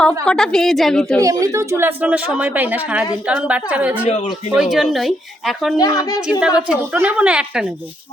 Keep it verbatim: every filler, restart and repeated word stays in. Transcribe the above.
সব কটা পেয়ে যাবি তুই। এমনিতেও চুল আঁচড়ানোর সময় পাই না সারাদিন, কারণ বাচ্চা রয়েছে, ওই জন্যই এখন চিন্তা করছি দুটো নেবো না একটা নেবো।